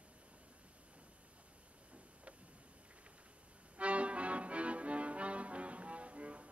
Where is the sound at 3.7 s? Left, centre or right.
Right.